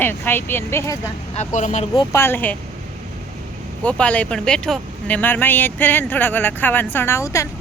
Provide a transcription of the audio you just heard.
ખાઈ પીને બેહેગા. આ કોર અમારો ગોપાલ હે, ગોપાલ પણ બેઠો ને મારા માઈ જ ફેરે ને થોડાક ઓલા ખાવાના સણા ઉતા ને.